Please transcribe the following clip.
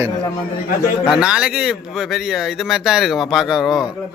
நாளைக்கு பெரிய இது மாதிரி தான் இருக்குமா பார்க்கறோம்.